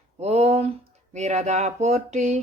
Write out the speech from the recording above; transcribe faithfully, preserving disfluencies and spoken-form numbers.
ஓம் விரதா போற்றி.